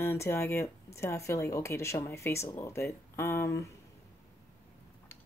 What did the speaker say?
Until I feel like okay to show my face a little bit.